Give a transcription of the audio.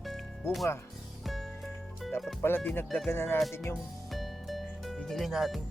Bunga. Dapat pala dinagdagan na natin yung binili natin.